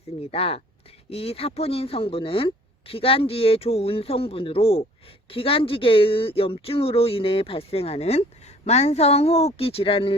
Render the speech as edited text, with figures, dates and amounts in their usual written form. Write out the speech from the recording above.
있습니다. 이 사포닌 성분은 기관지에 좋은 성분으로 기관지계의 염증으로 인해 발생하는 만성호흡기 질환을